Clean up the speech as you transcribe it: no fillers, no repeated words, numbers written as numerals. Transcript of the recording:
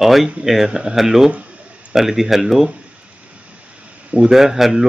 Hi hello، خلي دي hello، وده hello.